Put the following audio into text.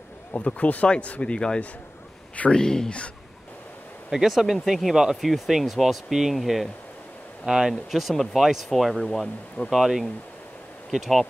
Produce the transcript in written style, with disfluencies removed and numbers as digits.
of the cool sights with you guys. Trees. I guess I've been thinking about a few things whilst being here, and just some advice for everyone regarding guitar.